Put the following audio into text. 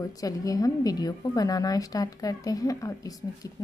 तो चलिए हम वीडियो को बनाना स्टार्ट करते हैं और इसमें कितना।